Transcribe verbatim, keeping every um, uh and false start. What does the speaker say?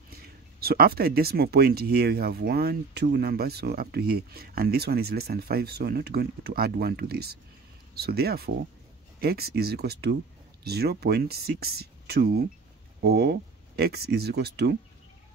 So after a decimal point here, we have one, two numbers, so up to here, and this one is less than five, so I'm not going to add one to this. So therefore, x is equals to zero point six two, or x is equals to